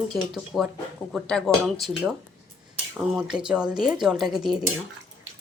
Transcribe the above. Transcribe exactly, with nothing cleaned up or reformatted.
যেহেতু কুয়ার কুকুরটা গরম ছিল, ওর মধ্যে জল দিয়ে জলটাকে দিয়ে দিলাম।